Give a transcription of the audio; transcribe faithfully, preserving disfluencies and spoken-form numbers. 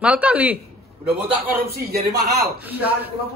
Mahal kali. Udah botak korupsi jadi mahal. Iya, lima puluh.